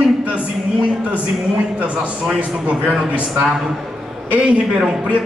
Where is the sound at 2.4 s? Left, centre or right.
Right.